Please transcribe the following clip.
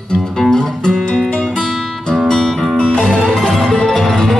(no speech)